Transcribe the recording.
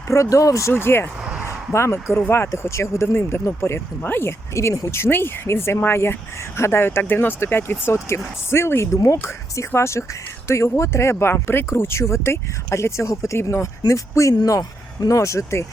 Продовжує вами керувати, хоча його давним-давно поряд немає, і він гучний, він займає, гадаю, так, 95% сили і думок всіх ваших, то його треба прикручувати, а для цього потрібно невпинно множити.